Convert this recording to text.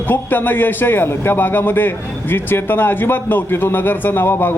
खूप त्यांना यशही आलं. त्या भागामध्ये जी चेतना अजिबात नव्हती, तो नगरचा नवा भाग.